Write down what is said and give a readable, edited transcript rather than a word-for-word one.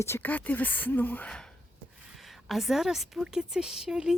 Чекати весну. А зараз поки це ще літо.